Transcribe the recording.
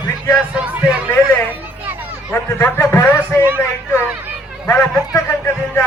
ವಿದ್ಯಾಸಂಸ್ಥೆಯ ಮೇಲೆ ಒಂದು ದೊಡ್ಡ ಭರವಸೆಯನ್ನ ಇಟ್ಟು ಬಹಳ ಮುಕ್ತ ಕಂಠದಿಂದ.